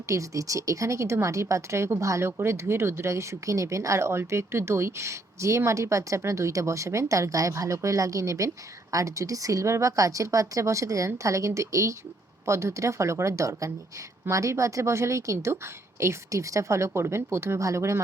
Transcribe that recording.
Tips দিচ্ছি। এখানে কিন্তু মাটির পাত্রটাকে খুব ভালো করে ধুয়ে রোদ্দুর আগে শুকিয়ে নেবেন, আর অল্প একটু দই যে মাটির পাত্রে আপনার দইটা বসাবেন তার গায়ে ভালো করে লাগিয়ে নেবেন। আর যদি সিলভার বা কাচের পাত্রে বসাতে চান তাহলে কিন্তু এই পদ্ধতিটা ফলো করার দরকার নেই। মাটির পাত্রে বসালেই কিন্তু এই টিপসটা ফলো করবেন। প্রথমে ভালো করে।